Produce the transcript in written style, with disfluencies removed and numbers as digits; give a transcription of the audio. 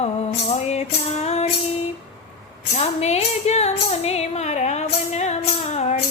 હોય થાળી, તમે જમો ને મારા વનમાળી.